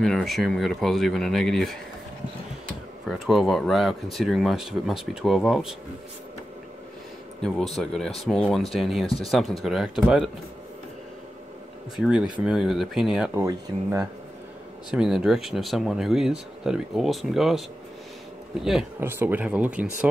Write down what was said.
I'm going to assume we've got a positive and a negative for our 12 volt rail, considering most of it must be 12 volts. We've also got our smaller ones down here, so something's got to activate it. If you're really familiar with the pinout, or you can send me in the direction of someone who is, that'd be awesome, guys. But yeah, I just thought we'd have a look inside.